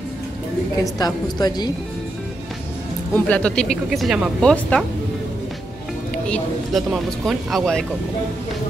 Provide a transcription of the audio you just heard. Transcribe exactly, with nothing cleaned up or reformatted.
Que está justo allí. Un plato típico que se llama posta y lo tomamos con agua de coco.